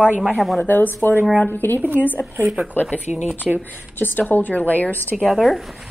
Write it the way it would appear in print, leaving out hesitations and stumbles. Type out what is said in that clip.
You might have one of those floating around. You could even use a paper clip if you need to, just to hold your layers together.